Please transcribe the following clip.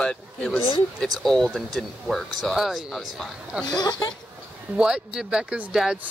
But it's old and didn't work, so I was fine. Okay. What did Becca's dad